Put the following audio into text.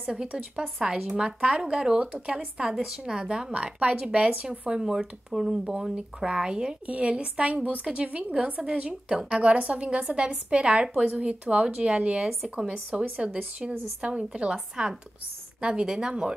Seu rito de passagem, matar o garoto que ela está destinada a amar. O pai de Bastian foi morto por um Bone Crier e ele está em busca de vingança desde então. Agora sua vingança deve esperar, pois o ritual de Alice começou e seus destinos estão entrelaçados na vida e na morte.